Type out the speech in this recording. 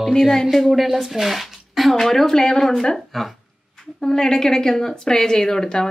പിന്നെ ഇത് അതിന്റെ കൂടെയുള്ള സ്പ്രേ, ഓരോ ഫ്ലേവർ ഉണ്ട്. നമ്മൾ ഇടയ്ക്കിടയ്ക്കൊന്ന് സ്പ്രേ ചെയ്ത് കൊടുത്താൽ.